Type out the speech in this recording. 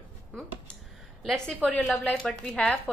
Let's see for your love life what we have.